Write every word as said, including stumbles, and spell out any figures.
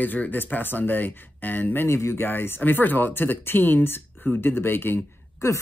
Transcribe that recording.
This past Sunday, and many of you guys, I mean, first of all, to the teens who did the baking, good.